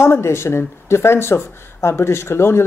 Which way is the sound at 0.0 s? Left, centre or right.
Left.